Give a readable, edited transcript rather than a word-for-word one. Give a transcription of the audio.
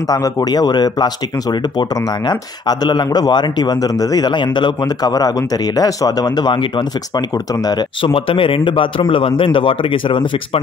தாங்கக்கூடிய ஒரு பிளாஸ்டிக்னு சொல்லிட்டு போட்டிருந்தாங்க. அதுலலாம் கூட வாரண்டி வந்திருந்தது. இதெல்லாம் எந்த அளவுக்கு வந்து கவர் ஆகும்னு தெரியல. ஸோ அதை வந்து வாங்கிட்டு வந்து ஃபிக்ஸ் பண்ணி கொடுத்துருந்தாரு. ஸோ மொத்தமே 2 பாத்ரூமில் வந்து இந்த வாட்டர் கீசர் வந்து ஃபிக்ஸ்.